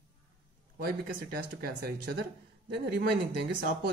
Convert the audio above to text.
Why? Because it has to cancel each other. Then the remaining thing is opposite.